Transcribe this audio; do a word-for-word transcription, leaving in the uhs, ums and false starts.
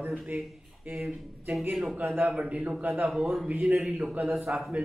دے اتے ایہہ چنگے لوکاں دا، وڈے لوکاں دا، ہور ویژنری لوکاں دا ساتھ مل۔